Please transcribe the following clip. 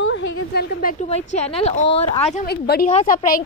Hey guys, welcome back to my channel. और आज हम एक बढ़िया सा प्रैंक।